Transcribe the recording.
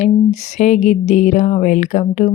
Friends, ಹೇಗಿದ್ದೀರಾ? Welcome to.